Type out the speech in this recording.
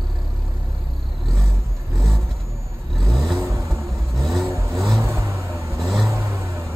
(no speech)